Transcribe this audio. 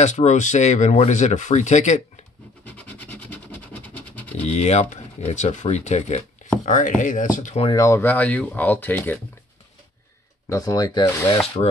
Last row save, and what is it, a free ticket? Yep, it's a free ticket. All right, hey, that's a $20 value. I'll take it. Nothing like that last row.